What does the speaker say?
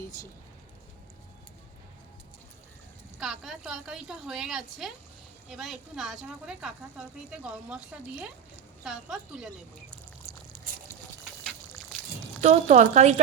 দিয়েছি। কাঁকড়ার তরকারিটা হয়ে গেছে। এবার একটু নাড়াচাড়া করে কাঁকড়ার তরকারিতে গরম মশলা দিয়ে তারপর তুলে নেব। তো তরকারিটা।